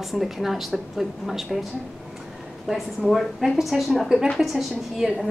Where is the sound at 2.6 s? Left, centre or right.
Centre.